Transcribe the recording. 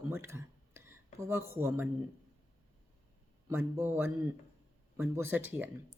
หมดค่ะ เพราะว่าขัวมันบ่เสถียร